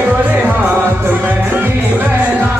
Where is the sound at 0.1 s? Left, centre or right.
Right.